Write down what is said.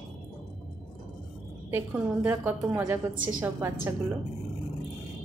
দেখুন বন্ধুরা, কত মজা করছে সব বাচ্চাগুলো।